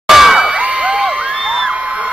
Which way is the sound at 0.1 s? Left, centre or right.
Centre.